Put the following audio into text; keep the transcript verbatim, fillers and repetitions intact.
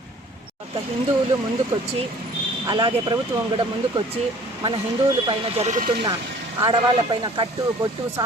ఒక్క హిందువులు ముందుకొచ్చి, అలాగే ప్రభుత్వం కూడా ముందుకొచ్చి, మన హిందువుల పైన జరుగుతున్న ఆడవాళ్ళ పైన కట్టు బొట్టు.